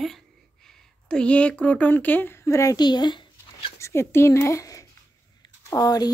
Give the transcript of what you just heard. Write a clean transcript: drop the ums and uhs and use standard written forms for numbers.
तो ये क्रोटोन के वैरायटी है, इसके 3 है। और